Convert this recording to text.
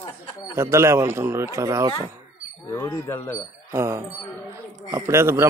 పెద్దలు ఏమంటున్నారు ఇట్లా రావటం? ఎవరికి తెలదగా. అప్పుడేదో.